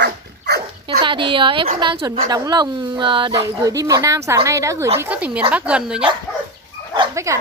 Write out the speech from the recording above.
Hiện tại thì em cũng đang chuẩn bị đóng lồng để gửi đi miền Nam. Sáng nay đã gửi đi các tỉnh miền Bắc gần rồi nhá. Với cả.